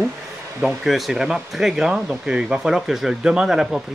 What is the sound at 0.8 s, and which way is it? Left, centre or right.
Speech, centre.